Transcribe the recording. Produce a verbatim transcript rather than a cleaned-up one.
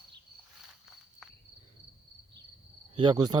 Як узнати,